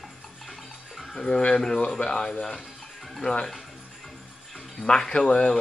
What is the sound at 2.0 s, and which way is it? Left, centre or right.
Speech, left.